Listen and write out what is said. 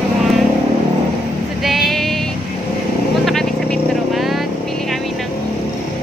Today, pupunta kami sa Metro. Magbili kami ng